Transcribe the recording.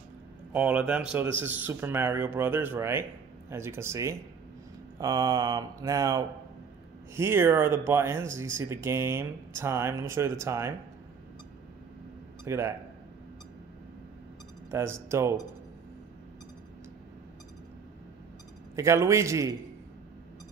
All of them. So this is Super Mario Brothers, right? As you can see. Now, here are the buttons. You see the game, time. Let me show you the time. Look at that. That's dope. They got Luigi.